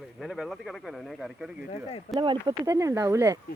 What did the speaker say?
ഇന്നലെ വെള്ളത്തിൽ കിടക്കുമല്ലോ, ഞാൻ കരക്കോട്ട് കയറ്റിയതാ. നല്ല വലുപ്പത്തിൽ തന്നെ ഉണ്ടാവൂലേ?